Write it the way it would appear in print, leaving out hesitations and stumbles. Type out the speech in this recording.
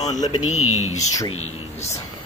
On Lebanese trees.